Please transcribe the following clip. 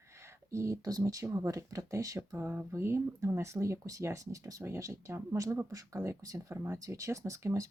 І туз мечів говорить про те, щоб ви внесли якусь ясність у своє життя. Можливо, пошукали якусь інформацію, чесно з кимось.